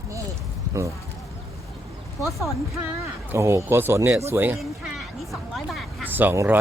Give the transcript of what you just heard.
นี่ อืม โกศลค่ะ โอ้โหโกศลเนี่ยสวย บุษรินค่ะ นี่200 บาทค่ะ 200